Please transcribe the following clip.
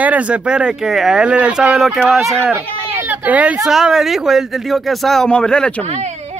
Espérense, espere, que a él sabe lo que va a hacer. Él sabe, dijo, él dijo que sabe. Vamos a ver, dele, Chomín.